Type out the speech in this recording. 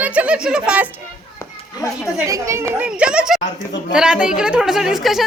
चलो चलो, फास्ट, चलो चलो. तर आता इकडे थोडंसं डिस्कशन.